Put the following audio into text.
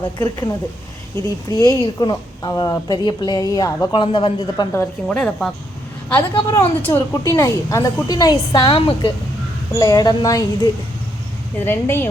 கிறுக்குனது. இது இப்படியே இருக்கணும். அவள் பெரிய பிள்ளையாகி அவள் குழந்த வந்து இது பண்ணுற வரைக்கும் கூட இதை பார்க்க. அதுக்கப்புறம் வந்துச்சு ஒரு குட்டி நாய். அந்த குட்டி நாய் சாமுக்கு உள்ள இடம்தான் இது. இது ரெண்டையும்.